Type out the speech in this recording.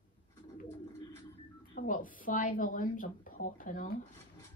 I've got 5 limbs, I'm popping off.